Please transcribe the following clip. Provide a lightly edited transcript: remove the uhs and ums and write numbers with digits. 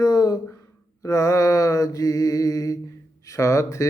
রাজি সাথে।